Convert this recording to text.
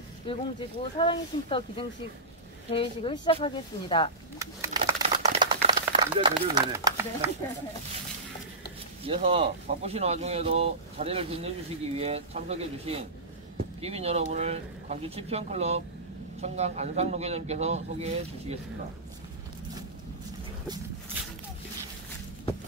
일공지구 사랑의 쉼터 기증식 개회식을 시작하겠습니다. 이제 제대로 되네. 이어서 바쁘신 와중에도 자리를 빛내주시기 위해 참석해주신 귀빈 여러분을 광주 치피언클럽 청강 안상로 회장님께서 소개해 주시겠습니다.